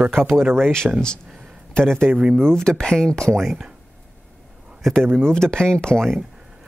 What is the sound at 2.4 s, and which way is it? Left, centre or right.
Speech, centre.